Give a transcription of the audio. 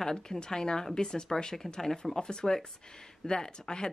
Card container, a business brochure container from Officeworks that I had.